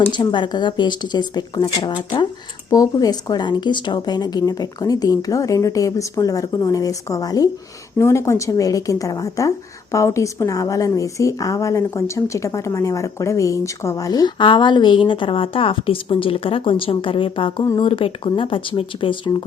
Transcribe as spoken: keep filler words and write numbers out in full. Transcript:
కొంచెం బరకగా పేస్ట్ చేసి పెట్టుకున్న తర్వాత పోపు వేసుకోవడానికి స్టవ్ పైన గిన్నె పెట్టుకొని దీంట్లో రెండు టేబుల్ స్పూన్ల వరకు నూనె వేసుకోవాలి. నూనె కొంచెం వేడెక్కిన తర్వాత పావు టీ స్పూన్ ఆవాలను వేసి ఆవాలను కొంచెం చిటపటమనే వరకు కూడా వేయించుకోవాలి. ఆవాలు వేగిన తర్వాత half tea spoon జీలకర్ర, కొంచెం కరివేపాకు, నూరు పెట్టుకున్న పచ్చిమిర్చి పేస్టును.